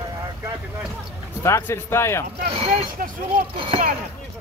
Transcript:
Стаксель ставим. Женщина всю лодку тянет.